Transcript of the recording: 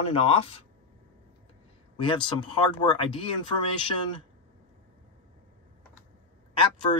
On and off. We have some hardware ID information, app version.